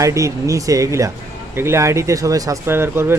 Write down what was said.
আইডির নিচে এগুলা আইডিতে সবাই সাবস্ক্রাইবার করবেন।